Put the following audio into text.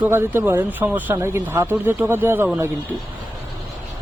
টোকা দিতে পারেন, সমস্যা নাই, কিন্তু হাতুড় দিয়ে টোকা দেওয়া যাবে না কিন্তু।